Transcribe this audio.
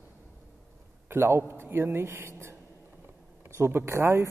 Glaubt ihr nicht, so begreift.